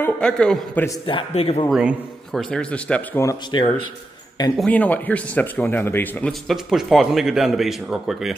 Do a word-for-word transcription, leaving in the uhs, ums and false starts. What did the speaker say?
Echo, but it's that big of a room. Of course, there's the steps going upstairs. And, well, you know what? Here's the steps going down the basement. Let's, let's push pause. Let me go down the basement real quick with you.